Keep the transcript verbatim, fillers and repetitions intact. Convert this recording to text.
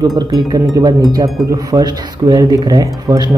के ऊपर क्लिक करने के बाद नीचे आपको जो फर्स्ट स्क्वायर दिख रहा है, फर्स्ट।